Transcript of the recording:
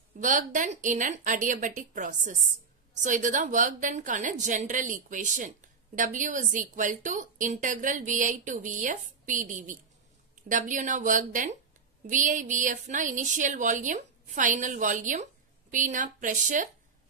Work done in an adiabatic process. So இதுதான் work டன்கான general equation. W is equal to integral VI to VF PdV. W னா work done, VI VF னா initial volume, final volume, P னா pressure.